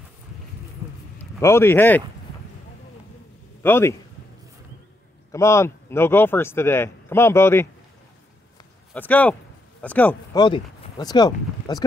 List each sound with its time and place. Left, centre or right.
1.4 s speech: centre
3.6 s speech: centre
5.3 s speech: centre
8.9 s speech: centre
10.4 s speech: centre